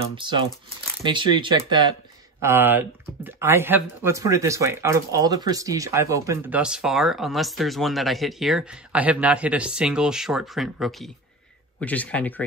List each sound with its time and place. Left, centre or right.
0.1 s speech: centre